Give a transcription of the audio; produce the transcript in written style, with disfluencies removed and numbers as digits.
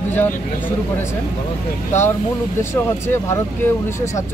অভিযান শুরু করেছেন। তার মূল উদ্দেশ্য হচ্ছে ভারতকে 1947।